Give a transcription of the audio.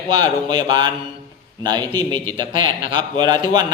ว่าโรงพยาบาลไหนที่มีจิตแพทย์นะครับ เวลาที่ว่า